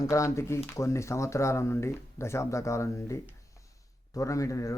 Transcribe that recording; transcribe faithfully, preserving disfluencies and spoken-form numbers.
సంక్రాంతికి కొన్ని సంవత్సరాల నుండి, దశాబ్ద కాలం నుండి టోర్నమెంట్ నిర్వ.